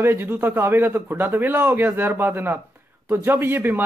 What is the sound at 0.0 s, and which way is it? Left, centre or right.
Speech, right.